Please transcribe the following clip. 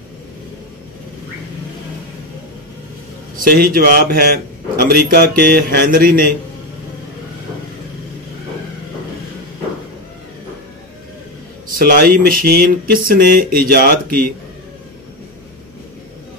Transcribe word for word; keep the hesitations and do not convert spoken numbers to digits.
सही जवाब है अमेरिका के हेनरी ने। सिलाई मशीन किसने ईजाद की?